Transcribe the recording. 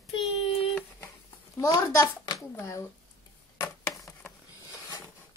Pi. Morda w kubeł.